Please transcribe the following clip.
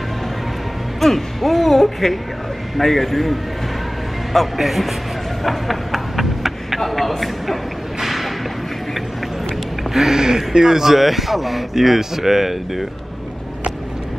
Ooh, okay. Now you gotta do me. Oh, dang. I lost. You was trash. I lost. You was trash, dude.